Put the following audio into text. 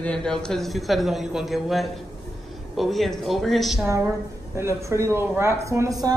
In though, because if you cut it on, you're gonna get wet. But we have the overhead shower and the pretty little rocks on the side.